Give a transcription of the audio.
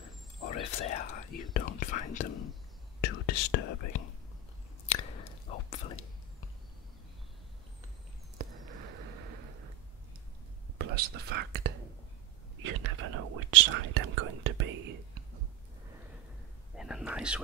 Or if they are, you don't find them too disturbing. Hopefully. Plus the fact you never know which side I'm going to be. In a nice way.